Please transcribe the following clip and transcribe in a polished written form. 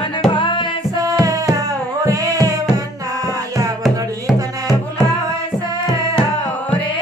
भावे से आओ रे मन्ना, या बंदड़ी तने बुलावे से आओ रे।